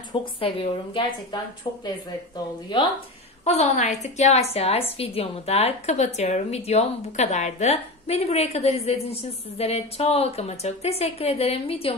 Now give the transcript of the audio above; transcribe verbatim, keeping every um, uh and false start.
Çok seviyorum. Gerçekten çok lezzetli oluyor. O zaman artık yavaş yavaş videomu da kapatıyorum. Videom bu kadardı. Beni buraya kadar izlediğiniz için sizlere çok ama çok teşekkür ederim. Videomu